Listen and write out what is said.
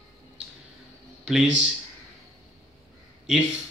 Please, if